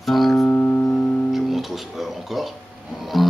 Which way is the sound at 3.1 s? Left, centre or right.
Centre.